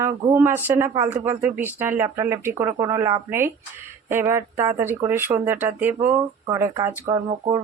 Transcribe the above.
ঘুম আসছে না, ফালতু ফালতু বিছনায় ল্যাপটা ল্যাপটি করে কোনো লাভ নেই। এবার তাড়াতাড়ি করে সন্ধ্যাটা দেবো, ঘরে কাজকর্ম করব।